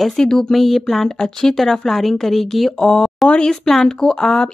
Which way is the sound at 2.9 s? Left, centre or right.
Centre.